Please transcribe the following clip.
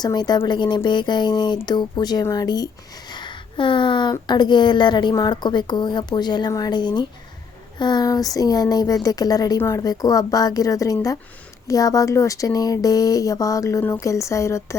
ಸಮೇತ ಬೆಳಗ್ಗೆನೆ ಬೇಗ ಎದ್ದು ಪೂಜೆ ಮಾಡಿ ಅಡುಗೆ ಎಲ್ಲ ರೆಡಿ ಮಾಡ್ಕೋಬೇಕು. ಈಗ ಪೂಜೆ ಎಲ್ಲ ಮಾಡಿದ್ದೀನಿ. ನೈವೇದ್ಯಕ್ಕೆಲ್ಲ ರೆಡಿ ಮಾಡಬೇಕು. ಹಬ್ಬ ಆಗಿರೋದ್ರಿಂದ ಯಾವಾಗಲೂ ಅಷ್ಟೇ, ಡೇ ಯಾವಾಗ್ಲೂ ಕೆಲಸ ಇರುತ್ತೆ.